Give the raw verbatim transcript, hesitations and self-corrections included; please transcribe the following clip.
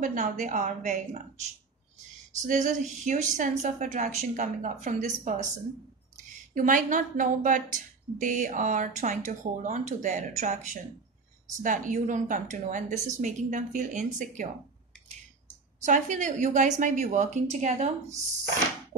But now they are very much. So there's a huge sense of attraction coming up from this person. You might not know, but they are trying to hold on to their attraction so that you don't come to know, and this is making them feel insecure. So I feel that you guys might be working together.